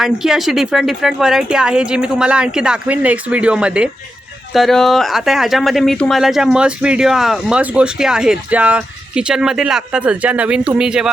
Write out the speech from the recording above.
आणखी अशी different different variety आहे जी मी तुम्हाला आणखी दाखवेन नेक्स्ट व्हिडिओमध्ये. तर आता ह्याच्यामध्ये मी तुम्हाला ज्या मस्ट गोष्टी आहेत, ज्या किचनमध्ये लागतातच, ज्या नवीन तुम्ही जेव्हा.